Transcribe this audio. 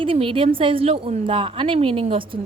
ఇది మీడియం సైజులో ఉందా అనే మీనింగ్ వస్తుంది.